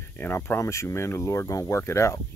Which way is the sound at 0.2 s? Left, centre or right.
Left.